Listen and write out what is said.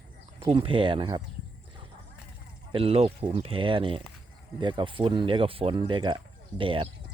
ภูมิแพ้นะครับ เป็นโรคภูมิแพ้นี่ เดี๋ยวก็ฝุ่นเดี๋ยวก็ฝนเดี๋ยวก็แดด